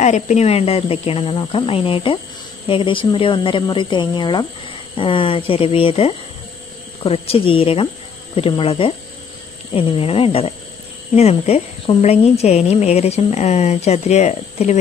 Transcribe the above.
അരപ്പിന് വേണ്ട എന്തൊക്കെയാണെന്ന് നോക്കാം. അതിനായിട്ട് ഏകദേശം ഒരു 1.5 മുറി തേങ്ങയോളം ചിരവിയത്, കുറച്ച് ജീരകം, കുരുമുളക് എന്നിവയാണ് വേണ്ടത്. ഇനി നമുക്ക് കുമ്പളങ്ങയും ചേനയും ഏകദേശം ചതുരത്തിൽ.